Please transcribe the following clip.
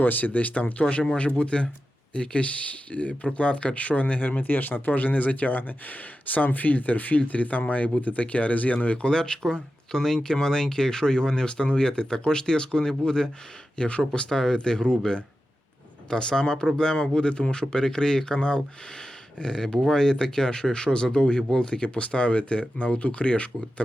Десь там теж може бути якась прокладка, що не герметична, теж не затягне. Сам фільтр, в фільтрі там має бути таке резинове колечко, тоненьке, маленьке, якщо його не встановити, також тиску не буде. Якщо поставити грубе, та сама проблема буде, тому що перекриє канал. Буває таке, що якщо за довгі болтики поставити на оту кришку,